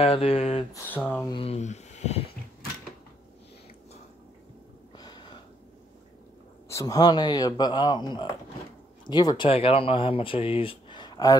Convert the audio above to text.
Added some honey, but I don't know, give or take, I don't know how much I used. I